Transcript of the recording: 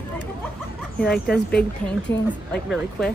He like does big paintings like really quick.